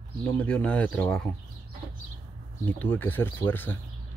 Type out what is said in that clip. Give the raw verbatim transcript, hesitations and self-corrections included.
No me dio nada de trabajo, ni tuve que hacer fuerza.